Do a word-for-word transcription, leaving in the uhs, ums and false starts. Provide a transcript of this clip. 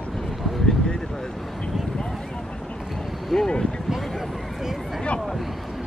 So.